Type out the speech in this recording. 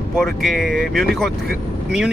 Porque mi único